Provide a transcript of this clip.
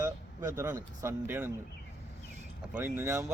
വെതറാണ്, Sunday ആണ് ഇന്ന്. അപ്പോൾ ഇന്ന് ഞാൻ